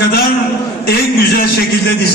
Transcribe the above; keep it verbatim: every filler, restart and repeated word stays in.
Kadar en güzel şekilde.